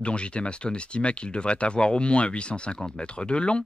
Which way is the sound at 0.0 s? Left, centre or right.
Left.